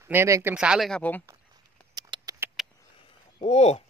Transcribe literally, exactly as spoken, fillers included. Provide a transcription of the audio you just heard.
แหนแดงเต็มสาเลยครับผม โอ้